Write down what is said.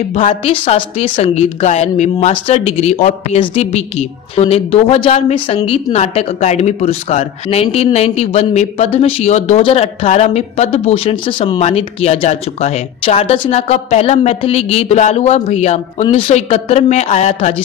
भारतीय शास्त्रीय संगीत गायन में मास्टर डिग्री और PhD भी की। उन्होंने 2000 में संगीत नाटक अकादमी पुरस्कार, 1991 में पद्मश्री और 2018 में पद्म भूषण से सम्मानित किया जा चुका है। शारदा सिन्हा का पहला मैथिली गीत दुलालुआ भैया 1971 में आया था,